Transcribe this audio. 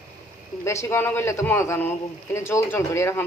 বেশি ঘন গইল্লে তো মজা ন অইবো, কিন্তু ঝোল ঝোল গরি এরকম।